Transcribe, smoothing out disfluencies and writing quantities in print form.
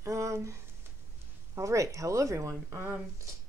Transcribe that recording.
Alright, hello everyone.